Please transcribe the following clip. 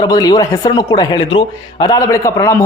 ಸಂದರ್ಭದಲ್ಲಿ ಇವರ ಹೆಸರನ್ನು ಕೂಡ ಹೇಳಿದ್ರು. ಅದಾದ ಬಳಿಕ ಪ್ರಣಬ್.